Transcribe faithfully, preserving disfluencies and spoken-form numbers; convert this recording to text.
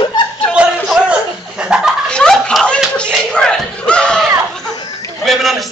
Blood in the toilet! Stop calling for secret! We have an understanding.